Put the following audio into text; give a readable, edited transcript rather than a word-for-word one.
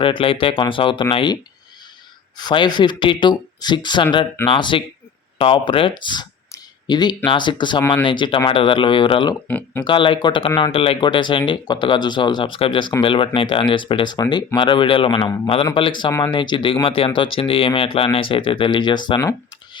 రేట్లు అయితే కొనసాగుతున్నాయి. 550 to 600 Nashik top rates. ఇది నాసిక్కి సంబంధించి టమాటా ధరల వివరాలు. ఇంకా లైక్ కొట్టకుండా ఉంటే లైక్ కొట్టేసేయండి. కొత్తగా చూసే వాళ్ళు సబ్స్క్రైబ్ చేసుకుని బెల్ బటన్ అయితే ఆన్ చేసి పెట్టేసుకోండి. మరో వీడియోలో మనం మదనపల్లికి సంబంధించి దిగుమతి ఎంత వచ్చింది, ఏమి ఎట్లా అనేసి అయితే తెలియజేస్తాను.